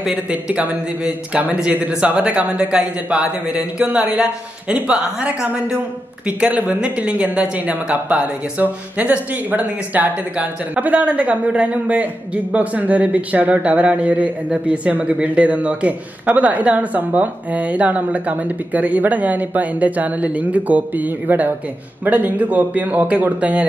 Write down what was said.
പേര് തെറ്റ് കമന്റ് ചെയ്തിട്ടുണ്ട്. സോ അവരുടെ കമന്റൊക്കെ ആയി ചിലപ്പോൾ ആദ്യം വരിക, എനിക്കൊന്നും അറിയില്ല. ഇനിയിപ്പോൾ ആരെ കമന്റും പിക്കറിൽ വന്നിട്ടില്ലെങ്കിൽ എന്താ ചെയ്യേണ്ടത് നമുക്ക് അപ്പം ആലോചിക്കാം. സോ ഞാൻ ജസ്റ്റ് ഇവിടെ നിങ്ങൾ സ്റ്റാർട്ട് ചെയ്ത് കാണിച്ചു. അപ്പോൾ ഇതാണ് എന്റെ കമ്പ്യൂട്ടർ. അതിന് മുമ്പേ ഗീക്ക് ബോക്സ് എന്താ ഒരു big shout out, അവരാണ് ഈ ഒരു എന്താ PC നമുക്ക് ബിൽഡ് ചെയ്തെന്ന്. ഓക്കെ, അപ്പോൾ ഇതാണ് സംഭവം. ഇതാണ് നമ്മുടെ കമന്റ് പിക്കർ. ഇവിടെ ഞാനിപ്പോൾ എന്റെ ചാനലിൽ ലിങ്ക് കോപ്പി ചെയ്യും. ഇവിടെ ഓക്കെ, ഇവിടെ ലിങ്ക് കോപ്പി ചെയ്യും. ഓക്കെ കൊടുത്തു കഴിഞ്ഞാൽ.